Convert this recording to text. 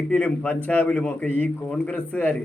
ഡൽഹിയിലും പഞ്ചാബിലുമൊക്കെ ഈ കോൺഗ്രസ്സുകാർ.